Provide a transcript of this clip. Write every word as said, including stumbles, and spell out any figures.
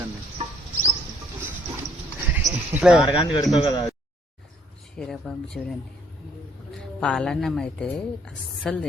గాంధీ పెడతావు కదా. షీరాబాబు చూడండి, పాలన్నం అయితే అస్సలు.